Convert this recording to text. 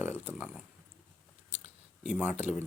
వెళ్తున్నాను. ఈ మాటలు.